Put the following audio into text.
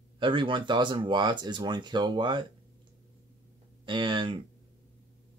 Every 1,000 watts is 1 kilowatt, and